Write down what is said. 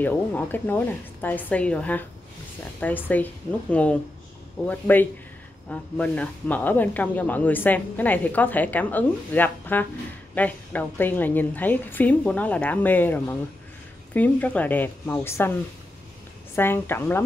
Đủ ngõ kết nối nè, Type C rồi ha, Type C, nút nguồn USB. Mình mở bên trong cho mọi người xem. Cái này thì có thể cảm ứng gập ha. Đây, đầu tiên là nhìn thấy cái phím của nó là đã mê rồi mọi người. Phím rất là đẹp, màu xanh, sang trọng lắm.